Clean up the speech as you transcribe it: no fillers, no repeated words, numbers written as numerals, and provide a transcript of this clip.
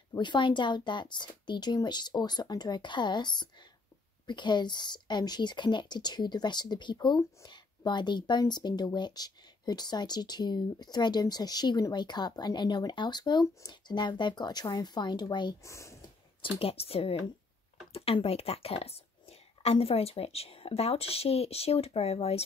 But we find out that the Dream Witch is also under a curse because she's connected to the rest of the people by the Bone Spindle Witch, who decided to thread them so she wouldn't wake up and no one else will. So now they've got to try and find a way to get through and break that curse. And the Rose Witch vowed to shield Briar Rose.